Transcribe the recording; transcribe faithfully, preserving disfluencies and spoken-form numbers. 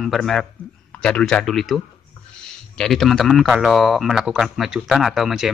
Bermerek jadul-jadul itu. Jadi teman-teman kalau melakukan pengecutan atau.